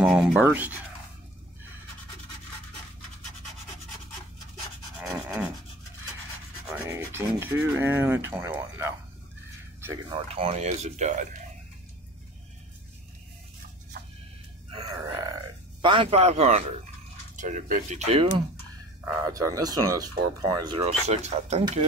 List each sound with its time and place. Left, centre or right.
0.0 s speech: centre
5.0 s rub: centre
6.9 s speech: centre
10.0 s speech: right
14.7 s a sound: centre
15.8 s speech: right
19.2 s speech: centre